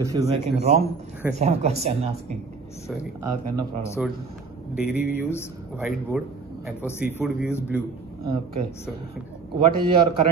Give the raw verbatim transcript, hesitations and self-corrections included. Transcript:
If you making wrong, same question asking. Sorry. Okay, no problem. So dairy we use white board and for seafood we use blue. Okay. So What is your current